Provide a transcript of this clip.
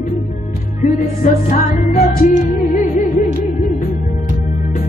그래서 사는 거지.